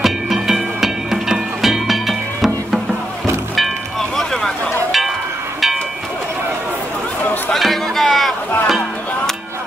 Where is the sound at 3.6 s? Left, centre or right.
Centre.